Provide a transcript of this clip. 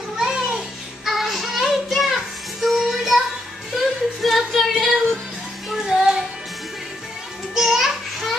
Way.